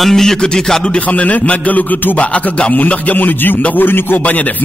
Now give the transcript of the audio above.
Mi yëkkati kàddu di xam ne màggalu ko Tuuba ak gàmmu ndax jamono ji ndax waruñu ko bañ a def.